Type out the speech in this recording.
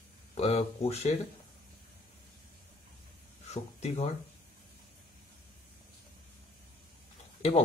কোষের শক্তিঘর। এবং